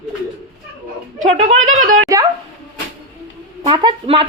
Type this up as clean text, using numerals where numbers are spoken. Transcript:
ছোট করে দেবো, দৌড় যাও। মাথা।